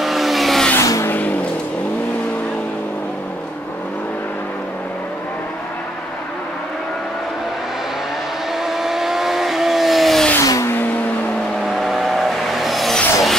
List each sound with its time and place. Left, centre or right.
0.0 s vehicle: centre
0.7 s vehicle: left
1.1 s vehicle: left
8.6 s vehicle: centre
10.4 s vehicle: left
11.6 s vehicle: centre